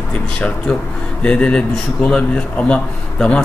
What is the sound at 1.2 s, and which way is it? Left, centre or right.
Speech, centre.